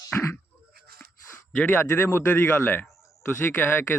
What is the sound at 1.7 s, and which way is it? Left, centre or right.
Speech, left.